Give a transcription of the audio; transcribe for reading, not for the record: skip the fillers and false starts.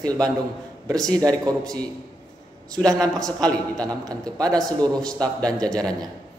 Bandung bersih dari korupsi sudah nampak sekali ditanamkan kepada seluruh staf dan jajarannya.